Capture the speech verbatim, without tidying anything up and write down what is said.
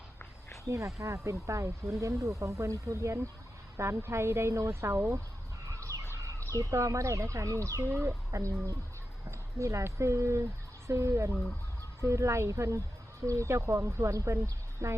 นี่แหละค่ะ เป็นป้ายศูนย์เรียนรู้ของเพิ่นทุเรียนสามชัยไดโนเสาร์ ติดต่อมาได้นะคะ นี่คืออัน นี่ล่ะซื้อซื้ออันซื้อไร่เพิ่นซื้อเจ้าของสวนเพิ่นนาย